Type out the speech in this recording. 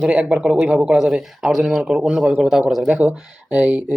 ধরে একবার করো ওইভাবে করা যাবে, আবার যদি মনে করো অন্যভাবে করবো তাও করা যাবে। দেখো এই।